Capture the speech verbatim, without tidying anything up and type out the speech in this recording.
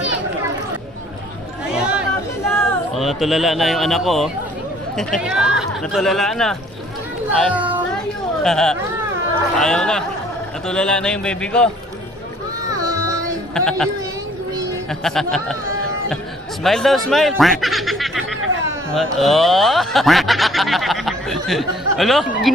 Oh. Oh, natulala na yung anak ko. Oh. Natulala na. Ay. Ayaw na. Natulala na yung baby ko. Hi, are you angry? Smile daw, smile. Oh. Ano?